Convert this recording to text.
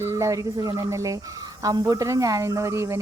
എല്ലാവർക്കും സുഖം തന്നെയല്ലേ? അമ്പൂട്ടനും ഞാൻ ഇന്ന് ഒരു ഈവനിങ്.